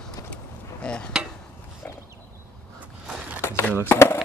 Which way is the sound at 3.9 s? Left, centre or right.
Left.